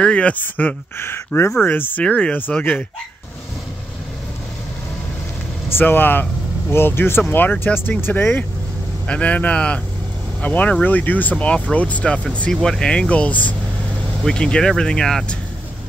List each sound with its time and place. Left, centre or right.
0.0 s speech: centre
0.9 s speech: left
2.0 s speech: centre
2.3 s speech: left
5.8 s speech: left; by 15.3 s centre